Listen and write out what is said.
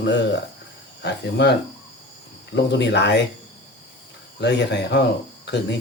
อาจสิมาลงตัวนี้หลาย เลยเฮ็ดให้เฮาคลื่นนี้